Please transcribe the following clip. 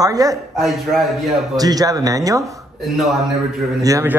Car yet? I drive, yeah, but... Do you drive a manual? No, I've never driven a You never